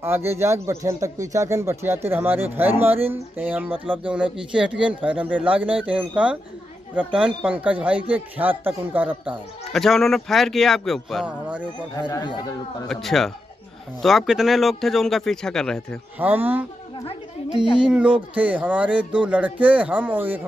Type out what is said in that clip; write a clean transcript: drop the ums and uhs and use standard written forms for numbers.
आगे जाके बठियन तक पीछा कन, बठिया तिर हमारे फायर मारिन ते हम मतलब जो उन्हें पीछे हट गए, फायर हमरे लाग नहीं ते उनका रपटान पंकज भाई के ख्यात तक उनका रपटान। अच्छा, उन्होंने फायर किया आपके ऊपर? हाँ, हमारे ऊपर फायर किया। अच्छा, तो आप कितने लोग थे जो उनका पीछा कर रहे थे? हम 3 लोग थे, हमारे 2 लड़के, हम और एक।